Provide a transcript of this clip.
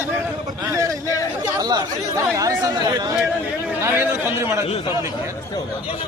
ಅಲ್ಲ, ನಾವೇನಾದ್ರು ತೊಂದರೆ ಮಾಡೋದಿಲ್ಲ ಪಬ್ಲಿಕ್.